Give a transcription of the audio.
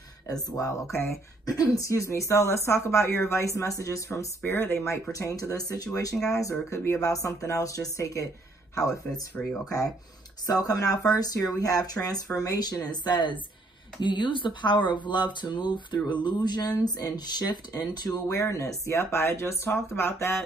as well, okay? Excuse me. So let's talk about your advice messages from Spirit. They might pertain to this situation, guys, or it could be about something else. Just take it how it fits for you, okay? So coming out first here, we have transformation. It says, you use the power of love to move through illusions and shift into awareness. Yep, I just talked about that.